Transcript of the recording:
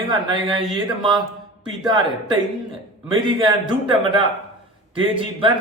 ကနိုင်ငံရေးသမားပီတာတဲ့တိန်တဲ့အမေရိကန်ဒုသမ္မတဒေဂျီဘန်။